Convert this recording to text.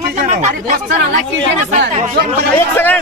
अरे क्वेश्चन अलग कीजिए ना सर। एक सेकंड।